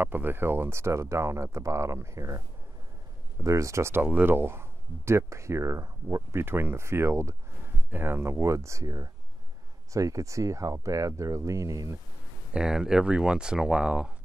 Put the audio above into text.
Top of the hill instead of down at the bottom here. There's just a little dip here between the field and the woods here. So you could see how bad they're leaning, and every once in a while